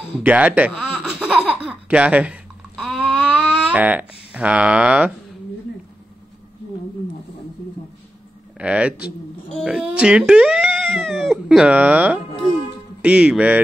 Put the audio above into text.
Gate है, क्या है? हाँ, एच, चीटी, हाँ, टी।